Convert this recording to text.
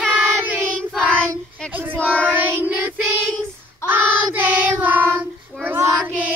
Having fun, exploring new things all day long. We're walking.